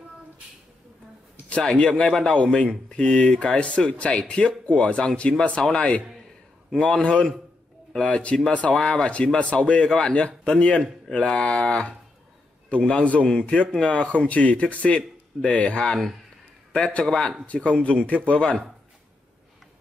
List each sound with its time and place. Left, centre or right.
1.6 s a man's voice: centre